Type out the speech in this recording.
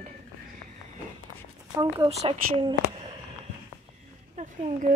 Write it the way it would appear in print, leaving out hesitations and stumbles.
Funko section. Nothing good.